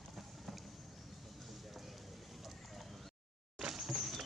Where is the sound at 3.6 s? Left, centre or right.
Centre.